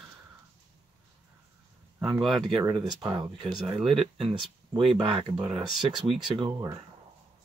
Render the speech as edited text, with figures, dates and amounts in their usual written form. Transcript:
I'm glad to get rid of this pile because I lit it in this way back about 6 weeks ago or.